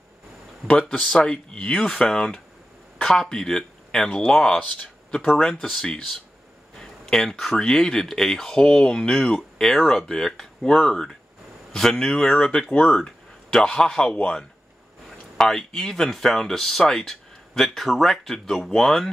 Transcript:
But the site you found copied it and lost the parentheses and created a whole new Arabic word. The new Arabic word, Dahahawan. I even found a site that corrected the 1